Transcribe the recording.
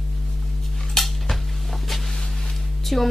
Темный.